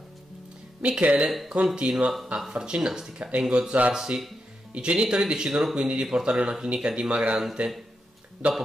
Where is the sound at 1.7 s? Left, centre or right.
Right.